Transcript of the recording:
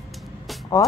और।